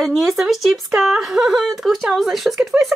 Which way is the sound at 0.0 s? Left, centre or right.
Centre.